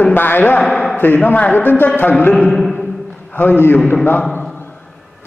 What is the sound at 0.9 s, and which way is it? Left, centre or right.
Speech, left.